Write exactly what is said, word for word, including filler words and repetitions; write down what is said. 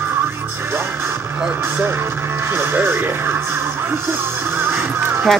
Rock, heart, and soul. To the very end.